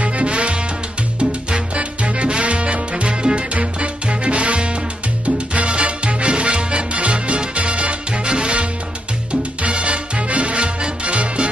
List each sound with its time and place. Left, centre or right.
0.0 s music: right